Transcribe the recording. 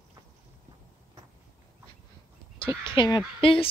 Take care of business.